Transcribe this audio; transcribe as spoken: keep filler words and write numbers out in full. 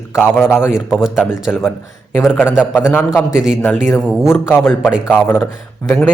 காவலராக இருப்பவர் தமிழ்ச்செல்வன். இவர் கடந்த பதினான்காம் தேதி நள்ளிரவு ஊர்காவல் படை காவலர் வெங்கடேச.